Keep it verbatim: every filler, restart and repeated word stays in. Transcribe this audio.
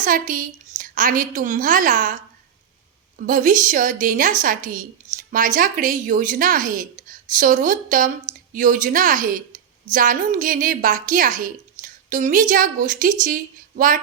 साठी आणि तुम्हाला भविष्य देण्यासाठी माझ्याकडे योजना आहेत, सर्वोत्तम योजना आहेत. जाणून घेणे बाकी आहे. तुम्ही ज्या गोष्टीची वाट.